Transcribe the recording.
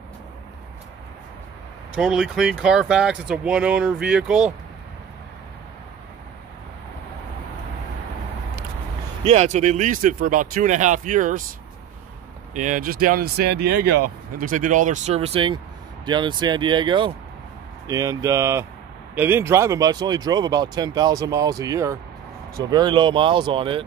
Totally clean Carfax. It's a one-owner vehicle. Yeah, so they leased it for about 2.5 years. And just down in San Diego. It looks like they did all their servicing down in San Diego. And yeah, they didn't drive it much. They only drove about 10,000 miles a year. So very low miles on it.